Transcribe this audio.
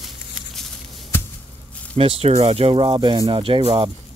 Mr. Joe Rob and J Rob.